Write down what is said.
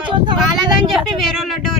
వాళ్ళదని చెప్పి వేరే వాళ్ళ డోర్.